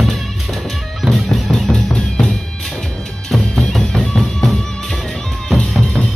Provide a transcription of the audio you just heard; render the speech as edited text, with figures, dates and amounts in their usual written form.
(no speech)